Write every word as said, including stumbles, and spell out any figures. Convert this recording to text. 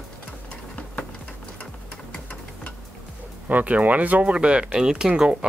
Okay, one is over there and it can go